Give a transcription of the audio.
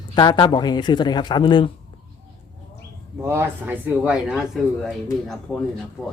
ตาบอกให้ซื้อตัวไหนครับ311 บ่ให้ซื้อไว้นะซื้อไอ้นี่นะพวกนี่นะพวก